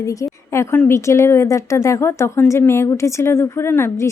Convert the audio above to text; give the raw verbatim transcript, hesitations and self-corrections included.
এদিকে এখন বিকেলের ওয়েদারটা দেখো, তখন যে মেঘ উঠেছিল দুপুরে না, বৃষ্টি।